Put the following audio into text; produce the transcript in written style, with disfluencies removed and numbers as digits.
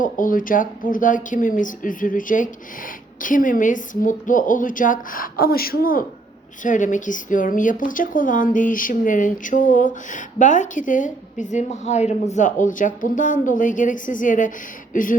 Olacak. Burada kimimiz üzülecek, kimimiz mutlu olacak. Ama şunu söylemek istiyorum. Yapılacak olan değişimlerin çoğu belki de bizim hayrımıza olacak. Bundan dolayı gereksiz yere üzülmek.